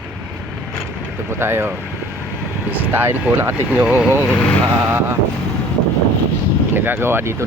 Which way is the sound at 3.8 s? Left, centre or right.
Centre.